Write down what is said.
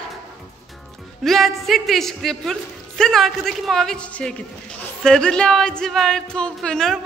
Rüya, çiçek değişikliği yapıyoruz. Sen arkadaki mavi çiçeğe git. Sarı lacivert ol. Fenerbahçe.